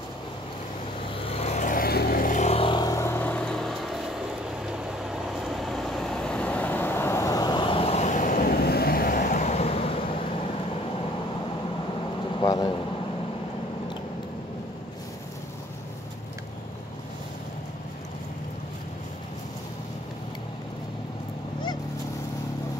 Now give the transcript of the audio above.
Qua đây rồi.